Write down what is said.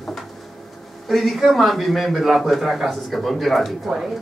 Ridicăm ambii membri la pătrat ca să scăpăm de radical.